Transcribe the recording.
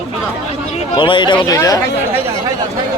বল ভাই, এটা কত? এটা?